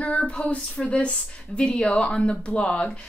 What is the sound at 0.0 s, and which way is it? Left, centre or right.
Female singing, left.